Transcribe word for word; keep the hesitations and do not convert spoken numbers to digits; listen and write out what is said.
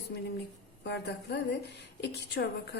Milimlik bardakla ve iki çorba.